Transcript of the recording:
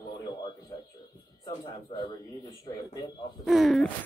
Colonial architecture. Sometimes, however, you need to stray a bit off the beaten path.